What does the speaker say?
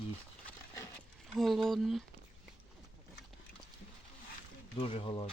Їсть. Голодна. Дуже голодний.